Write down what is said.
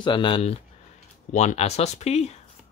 And then 1 SSP.